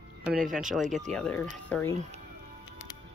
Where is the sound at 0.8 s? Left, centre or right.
Right.